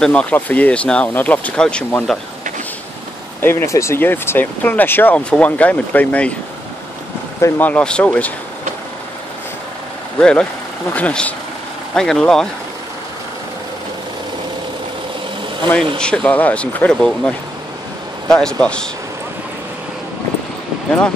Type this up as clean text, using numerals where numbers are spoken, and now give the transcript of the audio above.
Been my club for years now, and I'd love to coach them one day. Even if it's a youth team, putting their shirt on for one game would be my life sorted. Really, I ain't gonna lie. I mean, shit like that is incredible to me. That is a bus. You know?